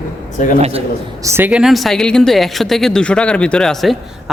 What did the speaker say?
Second hand cycle আছে। Second hand cycle কিন্তু 100 থেকে 200 টাকার ভিতরে আছে।